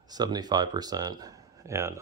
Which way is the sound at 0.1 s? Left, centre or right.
Centre.